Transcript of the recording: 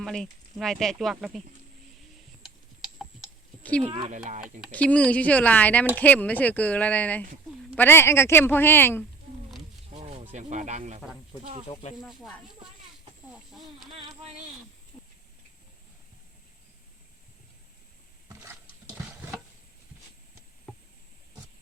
อะไรลายแตะจวกแล้วพี่ ขี้ ขี้มือลายๆจังแซ่ ขี้มือเชื่อๆลายได้มันเข้มไม่เชื่อเกลืออะไรเลยปลาแดะอันก็เข้มพอแห้ง โอ้เสียงฝาดังแล้ว ฝรั่งฝนสิตกเลย มากหวาน มาค่อยนี่